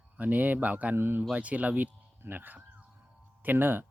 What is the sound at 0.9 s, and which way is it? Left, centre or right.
Speech, right.